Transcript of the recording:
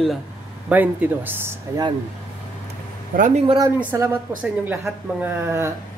Ayan. Maraming maraming salamat po sa inyong lahat, mga